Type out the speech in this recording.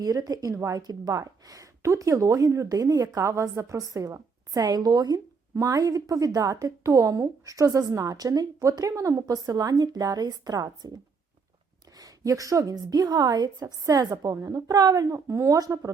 Invited by. Тут є логін людини, яка вас запросила. Цей логін має відповідати тому, що зазначений в отриманому посиланні для реєстрації. Якщо він збігається, все заповнено правильно, можна.